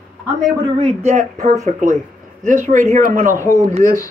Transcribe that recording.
I'm able to read that perfectly. This right here, I'm going to hold this.